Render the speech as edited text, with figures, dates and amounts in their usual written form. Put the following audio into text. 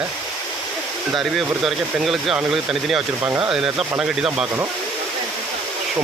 இந்த அருவியை பொறுத்த வரைக்கும் பெண்களுக்கு ஆண்களுக்கு தனித்தனியாக வச்சுருப்பாங்க. அதே நேரத்தில் பணம் கட்டி தான் பார்க்கணும். ஸோ.